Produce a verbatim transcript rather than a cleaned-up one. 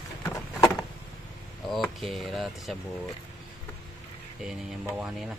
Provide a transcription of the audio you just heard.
Okey, dah tercabut. Okey, ni yang bawah ni lah.